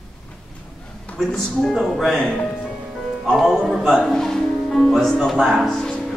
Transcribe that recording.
When the school bell rang, Oliver Button was the last to go.